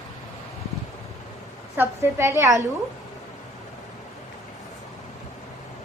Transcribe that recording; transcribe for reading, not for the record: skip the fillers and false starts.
सबसे पहले आलू।